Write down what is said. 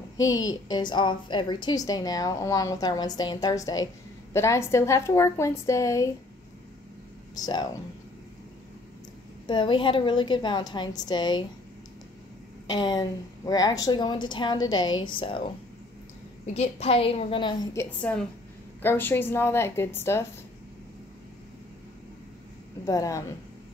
He is off every Tuesday now, along with our Wednesday and Thursday. But I still have to work Wednesday. But we had a really good Valentine's Day. And we're actually going to town today, so we get paid. We're going to get some groceries and all that good stuff. But